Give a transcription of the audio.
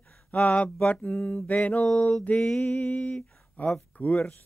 a button bain'll dee. Of course.